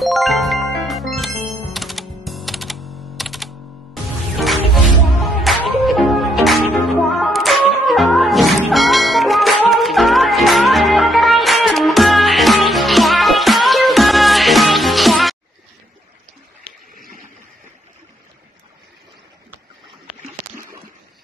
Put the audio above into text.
(no speech)